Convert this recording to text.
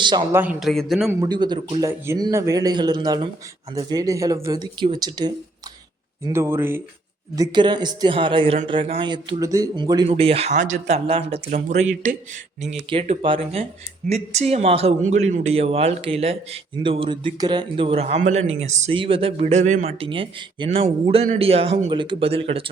இன்ஷா அல்லாஹ் இன்றைய தினம் முடிவதற்குள்ள என்ன வேலைகள் இருந்தாலும் அந்த வேலைகளை ஒதுக்கி வச்சுட்டு இந்த ஒரு திக்ர இஸ்திஹாரா 2 ரகாயத்துள்ளது உங்களினுடைய ஹாஜத்தை அல்லாஹ்விடத்தில் முறையிட்டு நீங்கள் கேட்டு பாருங்கள். நிச்சயமாக உங்களினுடைய வாழ்க்கையில் இந்த ஒரு திக்ரை, இந்த ஒரு அமலை நீங்கள் செய்வதை விடவே மாட்டீங்க. ஏன்னா உடனடியாக உங்களுக்கு பதில் கிடைச்சிடும்.